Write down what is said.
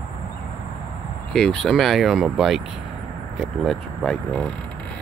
Okay, so I'm out here on my bike. Got the electric bike going.